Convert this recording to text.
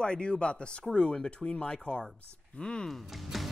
I do about the screw in between my carbs?